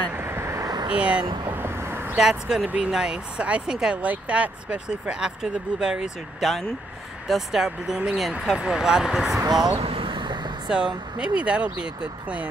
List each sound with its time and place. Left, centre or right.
0.1 s vehicle: right
0.8 s speech: centre
1.6 s vehicle: right
2.1 s speech: centre
9.8 s vehicle: right
10.7 s speech: centre